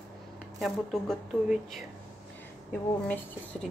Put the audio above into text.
Я буду готовить его вместе с